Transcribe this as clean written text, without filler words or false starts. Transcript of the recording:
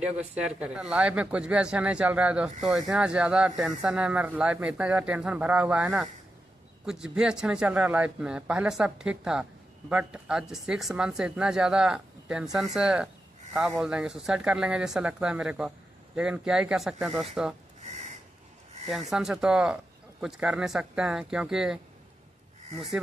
Video को share करें। Life में कुछ भी अच्छा नहीं चल रहा है दोस्तों, इतना ज़्यादा टेंशन है मेरे लाइफ में, इतना ज़्यादा टेंशन भरा हुआ है ना, कुछ भी अच्छा नहीं चल रहा है लाइफ में। पहले सब ठीक था, बट आज 6 मंथ से इतना ज़्यादा टेंशन से क्या बोल देंगे, सुसाइड कर लेंगे जैसा लगता है मेरे को। लेकिन क्या ही कर सकते हैं दोस्तों, टेंशन से तो कुछ कर नहीं सकते हैं, क्योंकि मुसीबत।